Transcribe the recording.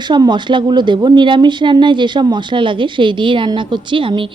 সব মশলাগুলো দেবো। নিরামিষ রান্নায় যেসব মশলা লাগে সেই দিয়েই রান্না করছি আমি।